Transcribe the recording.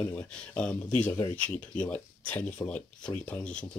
Anyway, these are very cheap. You're like 10 for like £3 or something.